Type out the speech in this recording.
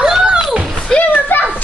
Whoa!